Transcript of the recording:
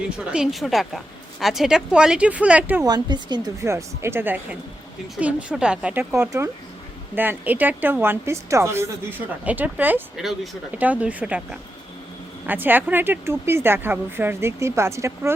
300 টাকা। আচ্ছা, এটা কোয়ালিটি ফুল একটা ওয়ান পিস কিন্তু ভিউয়ার্স, এটা দেখেন 300 টাকা। এটা কটন। দেন এটা একটা one piece tops. এটার প্রাইস? এটাও 200 টাকা। এটাও 200 টাকা। আচ্ছা, এখন একটা টু পিস দেখাবো ভিউয়ার্স, দেখতেই পাচ্ছি এটা।